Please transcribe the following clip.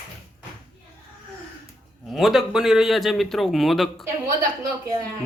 મોદક બની રહ્યા છે મિત્રો, મોદક. એ મોદક નો કહેવાય.